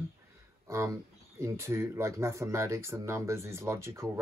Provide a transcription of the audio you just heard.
Into like mathematics and numbers is logical.